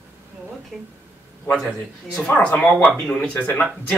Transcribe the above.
Oh, okay. What I say? So far as I'm aware, albino no kyerɛ sɛ na.